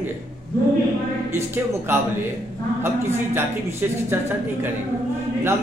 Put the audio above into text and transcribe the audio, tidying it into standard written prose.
इसके मुकाबले हम किसी जाति विशेष की चर्चा नहीं करेंगे ना।